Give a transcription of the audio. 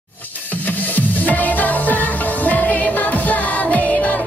날 바빠 나를 맛봐 매일.